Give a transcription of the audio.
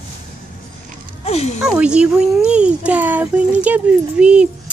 Oye, bonita, bonita bebé.